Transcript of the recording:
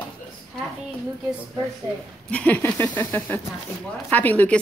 Happy Lucas birthday. Happy what? Happy Lucas.